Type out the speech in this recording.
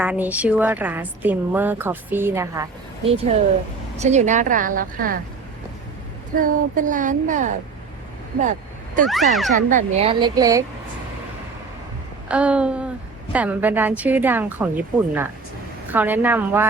ร้านนี้ชื่อว่าร้าน Steamer Coffee นะคะ นี่เธอ ฉันอยู่หน้าร้านแล้วค่ะ เธอเป็นร้านแบบตึกสามชั้นแบบเนี้ยเล็กๆ เออ แต่มันเป็นร้านชื่อดังของญี่ปุ่นอะเขาแนะนำว่า